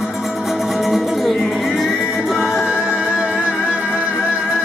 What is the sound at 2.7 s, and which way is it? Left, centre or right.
Music, centre.